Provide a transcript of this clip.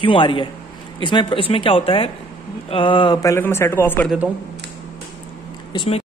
क्यों आ रही है। इसमें क्या होता है, पहले तो मैं सेट को ऑफ कर देता हूँ। इसमें।